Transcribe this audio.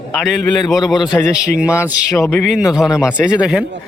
আড়িয়াল বিলের বড় বড় সাইজের শিং মাছ সহ বিভিন্ন ধরনের মাছ। এই যে দেখেন।